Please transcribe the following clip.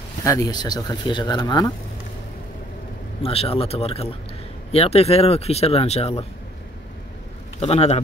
هذه الشاشة الخلفية شغالة معنا ما شاء الله تبارك الله، يعطي خيرها ويكفي شرها إن شاء الله. طبعا هذا.